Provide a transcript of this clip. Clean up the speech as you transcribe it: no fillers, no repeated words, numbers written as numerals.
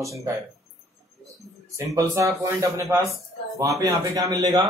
Motion का है। Simple सा पॉइंट अपने पास, वहां पे यहाँ पे क्या मिलेगा?